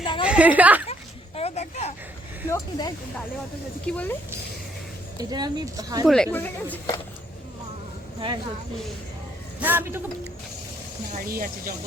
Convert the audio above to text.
দেখা লোক দেখ গালে অত হয়েছে। কি বললি? এটা আমি ভুলে। হ্যাঁ সত্যি। না, আমি তোকে ভারী আছে জঙ্গল।